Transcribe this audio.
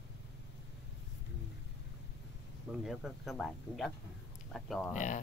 Bưng hiểu cái bà chủ đất bà cho. Dạ.